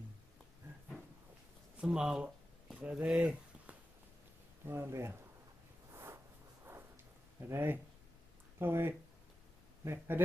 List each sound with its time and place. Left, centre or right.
1.8 s speech: centre
4.6 s speech: right
5.9 s zipper: right
7.3 s speech: right